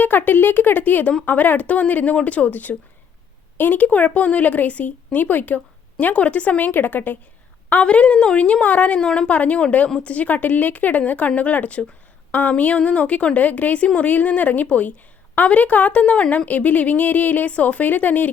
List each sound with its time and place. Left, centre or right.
0.0 s speech: left